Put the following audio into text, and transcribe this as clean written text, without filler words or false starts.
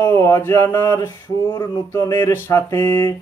অজানার সুর নূতনের সাথে।